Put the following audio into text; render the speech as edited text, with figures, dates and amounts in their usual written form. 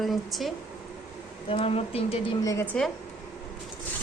নিচ্ছি। তো আমার মোট 3টে ডিম লেগেছে।